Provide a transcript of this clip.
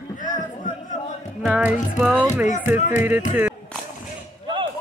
9-12 makes it 3-2.